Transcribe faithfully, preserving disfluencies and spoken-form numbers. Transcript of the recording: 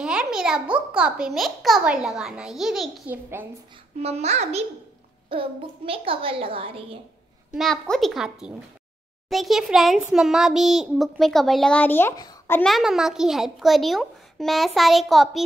है मेरा book copy में कवर लगाना। ये देखिए फ्रेंड्स, मम्मा अभी बुक में कवर लगा रही है, मैं आपको दिखाती हूँ। देखिए फ्रेंड्स, मम्मा अभी बुक में कवर लगा रही है और मैं मम्मा की हेल्प कर रही हूँ। मैं सारे कॉपी।